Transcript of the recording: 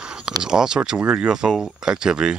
There's all sorts of weird UFO activity.